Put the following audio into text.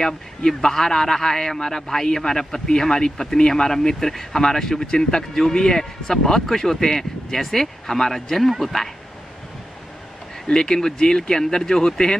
अब ये बाहर आ रहा है, हमारा भाई, हमारा पति, हमारी पत्नी, हमारा मित्र, हमारा शुभचिंतक जो भी है, सब बहुत खुश होते हैं जैसे हमारा जन्म होता है। लेकिन वो जेल के अंदर जो होते हैं।